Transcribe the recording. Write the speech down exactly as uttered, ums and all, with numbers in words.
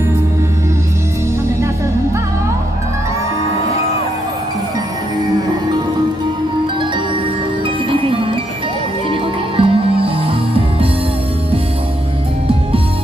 唱的大声很棒哦。接下来，这边可以吗？这边 OK 吗？